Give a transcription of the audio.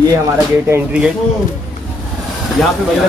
ये हमारा गेट है, एंट्री गेट। यहाँ पे बंदर।